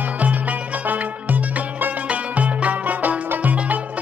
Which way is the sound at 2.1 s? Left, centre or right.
Right.